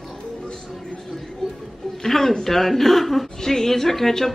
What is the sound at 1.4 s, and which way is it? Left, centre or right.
Music, centre.